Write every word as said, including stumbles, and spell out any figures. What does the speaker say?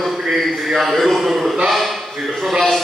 നിർത്തുകയും ചെയ്യാൻ നേതൃത്വം കൊടുത്ത ശ്രീ കൃഷ്ണദാസ്.